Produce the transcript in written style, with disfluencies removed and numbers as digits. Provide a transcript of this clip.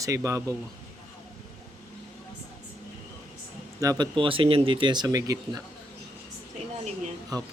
Sa ibabaw. Dapat po kasi niyan dito yan sa may gitna. Sa ilalim yan. Opo.